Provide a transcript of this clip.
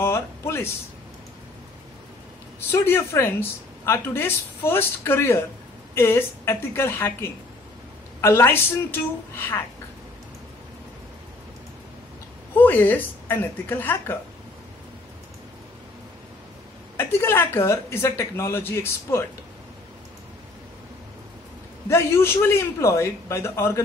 Or police. So dear friends, our today's first career is ethical hacking, a license to hack. Who is an ethical hacker? Ethical hacker is a technology expert. They are usually employed by the